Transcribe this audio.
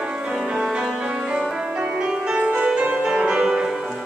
(no speech)